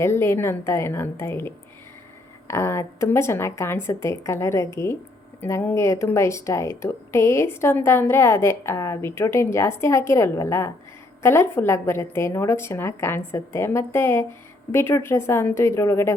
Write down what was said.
ಏನಂತ ಏನೋ ಅಂತ ಹೇಳಿ. ತುಂಬ ಚೆನ್ನಾಗಿ ಕಾಣಿಸುತ್ತೆ ಕಲರಾಗಿ. ನನಗೆ ತುಂಬ ಇಷ್ಟ ಆಯಿತು. ಟೇಸ್ಟ್ ಅಂತ ಅಂದರೆ ಅದೇ, ಬೀಟ್ರೂಟ್ ಏನು ಜಾಸ್ತಿ ಹಾಕಿರಲ್ವಲ್ಲ, ಕಲರ್ಫುಲ್ಲಾಗಿ ಬರುತ್ತೆ, ನೋಡೋಕೆ ಚೆನ್ನಾಗಿ ಕಾಣಿಸುತ್ತೆ. ಮತ್ತು ಬೀಟ್ರೂಟ್ ರಸ ಅಂತೂ ಇದರೊಳಗಡೆ.